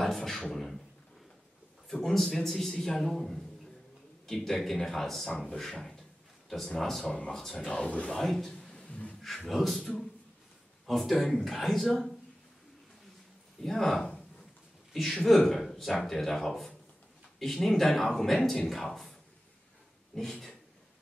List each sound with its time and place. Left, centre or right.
0.0 s beatboxing: centre
1.9 s speech: centre
7.1 s speech: left
8.2 s speech: centre
8.7 s a sound: left
9.2 s speech: centre
13.7 s speech: centre
20.2 s speech: centre